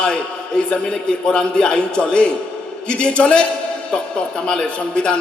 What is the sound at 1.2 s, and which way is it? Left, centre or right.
A man's voice, left.